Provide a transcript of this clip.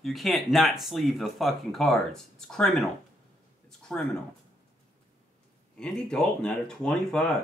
You can't not sleeve the fucking cards. It's criminal. It's criminal. Andy Dalton out of 25.